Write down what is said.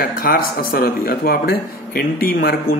ખાસ અસર હતી અથવા આપણે એન્ટી માર્કોની.